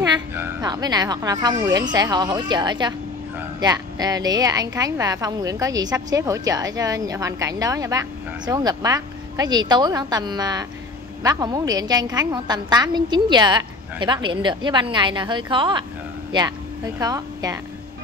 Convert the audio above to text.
Ha. Họ với này hoặc là Phong Nguyễn sẽ họ hỗ trợ cho. Dạ, để anh Khánh và Phong Nguyễn có gì sắp xếp hỗ trợ cho hoàn cảnh đó nha bác. Xuống gặp bác. Có gì tối khoảng tầm bác mà muốn điện cho anh Khánh khoảng tầm 8 đến 9 giờ thì bác điện được, chứ ban ngày là hơi khó ạ. Dạ, hơi khó. Dạ.